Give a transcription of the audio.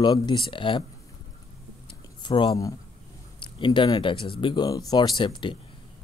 Block this app from internet access because for safety.